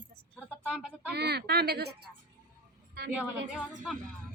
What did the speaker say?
Tambe, tambe. Tambe terus. Tambe. Dewa, dewa, tambe.